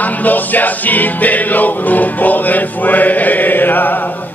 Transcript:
Se asisten los grupos de fuera.